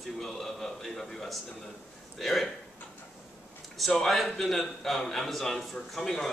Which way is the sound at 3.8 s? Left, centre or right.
Centre.